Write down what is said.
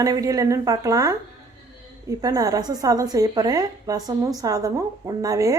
வீடியோவில் என்னென்னு பார்க்கலாம். இப்போ நான் ரச சாதம் செய்ய போகிறேன். ரசமும் சாதமும் ஒன்றாவே.